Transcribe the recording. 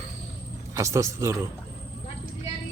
আস্তে আস্তে ধরো।